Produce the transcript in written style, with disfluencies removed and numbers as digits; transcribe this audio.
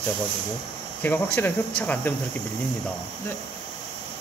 잡아주고 걔가 확실하게 흡착 안 되면 저렇게 밀립니다. 네.